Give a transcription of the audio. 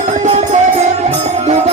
করে।